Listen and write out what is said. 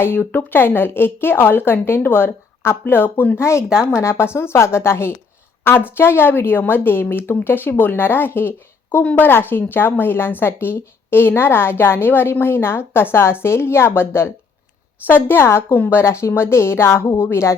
YouTube channel AK all कंटेंटवर आपलं पुन्हा एकदा मनापासून स्वागत आहे. आजच्या या व्हिडिओमध्ये मी तुमच्याशी बोलणार आहे कुंभ राशींच्या महिलांसाठी येणारा जानेवारी महिना कसा असेल याबद्दल. सध्या कुंभ राशीमध्ये राहू विराज.